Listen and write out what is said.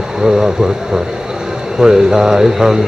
Allahu Akbar. Walillahil hamd.